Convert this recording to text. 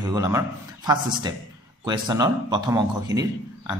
হৈ গ'ল আমাৰ first step, কুৱেশ্যনৰ প্ৰথম অংশখিনিৰ।